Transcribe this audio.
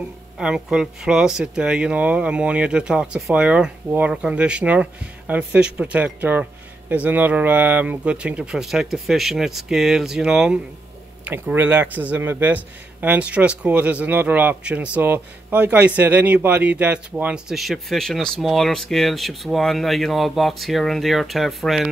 Amquel Plus, it you know, ammonia detoxifier, water conditioner, and fish protector is another good thing to protect the fish and its scales, you know. It relaxes them a bit. And stress coat is another option. So like I said, anybody that wants to ship fish on a smaller scale, ships one, you know, a box here and there to a friend.